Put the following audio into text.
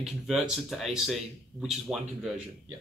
Converts it to AC, which is one conversion.